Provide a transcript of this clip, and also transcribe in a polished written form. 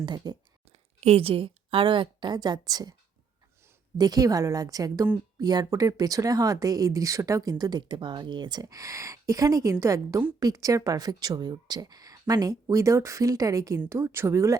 থাকে। এই যে আরও একটা যাচ্ছে, দেখেই ভালো লাগছে। একদম এয়ারপোর্টের পেছনে হওয়াতে এই দৃশ্যটাও কিন্তু দেখতে পাওয়া গিয়েছে। এখানে কিন্তু একদম পিকচার পারফেক্ট ছবি উঠছে, মানে উইদাউট ফিল্টারে কিন্তু ছবিগুলো।